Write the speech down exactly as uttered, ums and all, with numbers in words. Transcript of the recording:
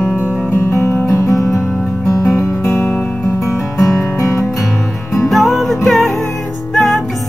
And all the days that the